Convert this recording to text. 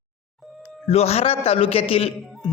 लोहारा तालुक्यातील.